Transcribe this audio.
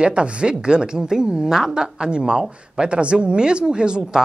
Dieta vegana, que não tem nada animal, vai trazer o mesmo resultado.